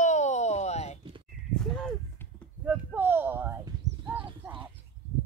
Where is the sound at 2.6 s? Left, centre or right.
Centre.